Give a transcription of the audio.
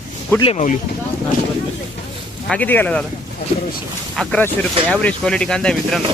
कुठले माऊली? हा किती गेला दादा? 1100 रुपये. ॲव्हरेज क्वालिटी कांदा आहे मित्रांनो.